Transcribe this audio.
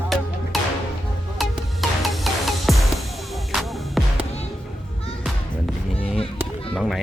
วันนี้น้องไหน